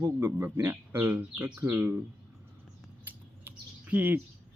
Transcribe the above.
พวกแบบเนี้ย เออ ก็คือ พี่